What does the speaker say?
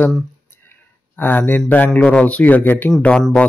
And in Bangalore also you are getting Don Bosco.